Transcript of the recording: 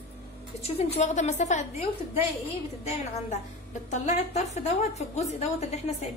بتشوفي انت واخده مسافة قد إيه وتبداي إيه، بتبداي من عندها، بتطلعي الطرف دوت في الجزء دوت اللي إحنا سايبينه.